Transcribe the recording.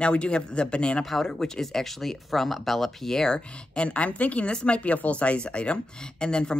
Now we do have the banana powder, which is actually from Bellapierre. And I'm thinking this might be a full-size item. And then from